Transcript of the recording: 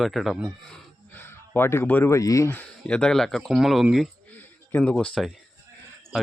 కట్టడము, వాటికి బరువు అయ్యి ఎదగలేక కొమ్మలు వంగి కిందకు వస్తాయి.